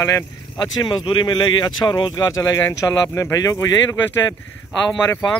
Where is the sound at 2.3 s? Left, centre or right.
Left.